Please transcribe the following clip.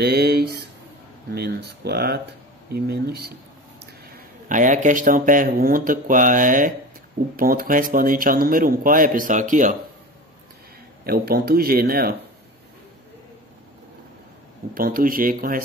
3, menos 4 e menos 5. Aí a questão pergunta qual é o ponto correspondente ao número 1. Qual é, pessoal? Aqui, ó. É o ponto G, né? Ó. O ponto G corresponde.